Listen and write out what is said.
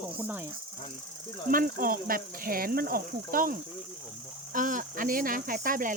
ของคุณหน่อยอ่ะ มันออกแบบแขนมันออกถูกต้อง เอออันนี้นะภายใต้แบรนด์